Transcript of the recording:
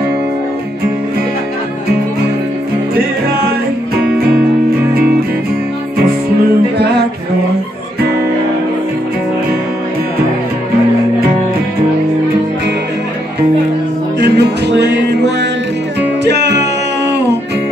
Then I flew back north. And the plane went down.